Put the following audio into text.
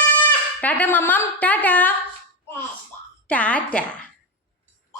Tata Mamam, tata tata.